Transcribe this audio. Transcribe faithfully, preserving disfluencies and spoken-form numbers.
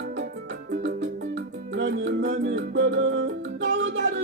Many, many kpere.